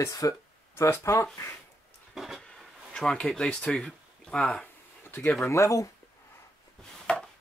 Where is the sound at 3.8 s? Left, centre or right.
Centre.